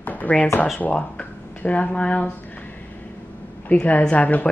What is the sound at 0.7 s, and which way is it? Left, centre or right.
Speech, left.